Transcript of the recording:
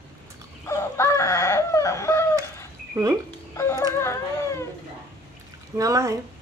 Ừ? Nó má.